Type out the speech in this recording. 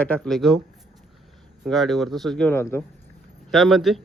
टाकले गहू गाडीवर, तसंच घेऊन आलतो. काय म्हणते?